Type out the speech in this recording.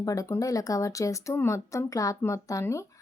పడకుండా ఇలా కవర్ చేస్తూ మొత్తం క్లాత్ మొత్తాన్ని.